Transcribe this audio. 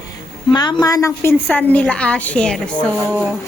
Mama ng pinsan nila Asher. So,